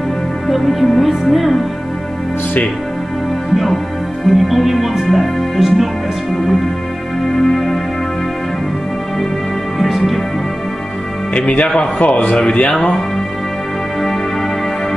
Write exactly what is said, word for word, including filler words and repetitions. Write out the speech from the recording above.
But we can rest now. Sì. No, we're the only ones left. There's no rest for the wicked. Here's a gift for you. E mi dà qualcosa, vediamo.